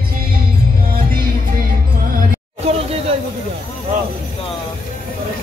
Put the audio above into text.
খরচ দিয়ে যাইব।